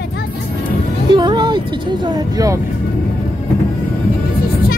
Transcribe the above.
You're right, it is a hedgehog.